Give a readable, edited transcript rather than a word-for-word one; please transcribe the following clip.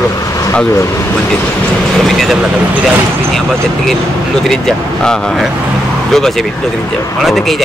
हजुर हजुर। मन्दिर। र त्यहाँ जब पुजारी पनि अब त्यत्तिकै लोत्रिन्छ। लोक लोत्रिन्छ। मलाई त केही।